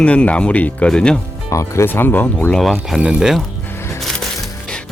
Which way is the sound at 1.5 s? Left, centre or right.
Left.